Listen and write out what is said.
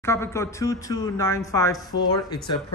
Carpet code 22954. It's a